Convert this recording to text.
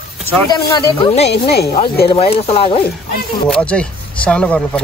Vitamin नदिएको? नै अलिक धेरै भयो जस्तो लाग्यो है। अझै सानो गर्नुपर्ने।